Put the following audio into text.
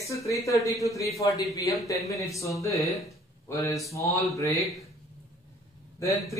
3:30 to 3:40 PM 10 minutes வந்து ஒரு small break. Then.